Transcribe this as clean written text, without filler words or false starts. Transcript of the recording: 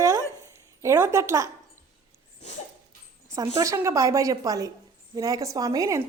ఏడవద్దు అట్లా, సంతోషంగా బాయ్ బాయ్ చెప్పాలి. వినాయక స్వామి నేను.